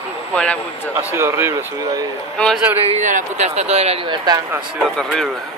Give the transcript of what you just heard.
Mola mucho. Ha sido horrible subir ahí. Hemos sobrevivido a la puta Estatua de la Libertad. Ha sido terrible.